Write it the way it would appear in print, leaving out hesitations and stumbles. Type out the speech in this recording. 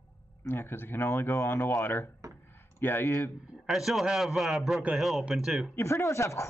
Yeah, because it can only go on the water. Yeah, you. I still have Brooklet Hill open too. You pretty much have